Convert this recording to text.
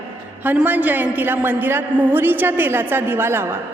हनुमान जयंतीला मंदिरात मोहरीच्या तेलाचा दिवा लावा.